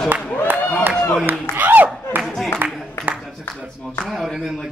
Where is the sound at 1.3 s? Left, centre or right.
Right.